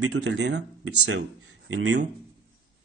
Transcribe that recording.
B total دي هنا بتساوي ال mu.